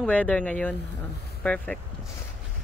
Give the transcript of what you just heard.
Weather ngayon. Oh, perfect.